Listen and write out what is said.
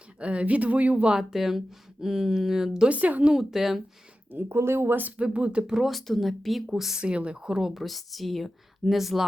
відвоювати, досягнути, коли у вас ви будете просто на піку сили, хоробрості, незламності.